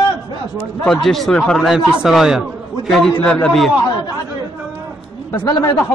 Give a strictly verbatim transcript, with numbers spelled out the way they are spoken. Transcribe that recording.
قاد جيش سوريا الحر الآن في السرايا في مدينة الباب الأبية. بس بلا ما يضحوا.